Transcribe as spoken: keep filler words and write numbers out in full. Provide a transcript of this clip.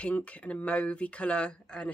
Pink and a mauvey colour and a